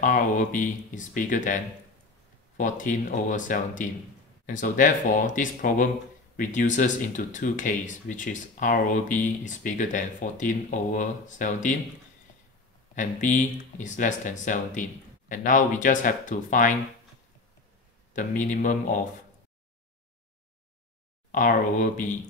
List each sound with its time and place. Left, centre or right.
0.0 s speech: left
12.9 s speech: left
18.1 s speech: left
21.3 s speech: left